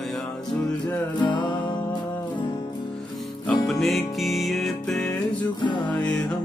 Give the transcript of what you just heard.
या ज़ुल जलाल, अपने किए पे झुकाए हम।